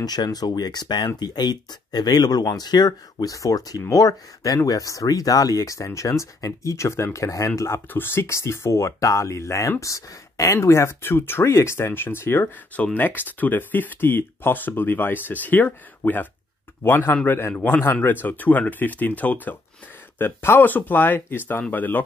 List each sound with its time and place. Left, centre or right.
0.0 s speech: left
3.3 s speech: left